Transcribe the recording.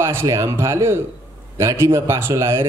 बासले हाम फाल्यो, घाँटीमा पासो लगाएर।